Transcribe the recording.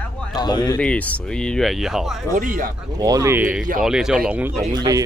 农历11月1号。国历啊，国历就农历。